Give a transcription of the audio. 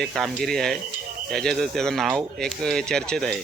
कामगिरी आहे त्याच्यात त्याचं नाव एक चर्चेत आहे.